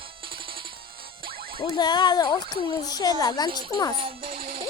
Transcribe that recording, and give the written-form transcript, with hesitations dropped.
Burada herhalde o kırmızı şeylerden çıkmaz.